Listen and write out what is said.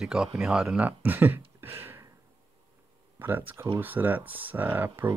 Go up any higher than that. But that's cool. So that's Pro.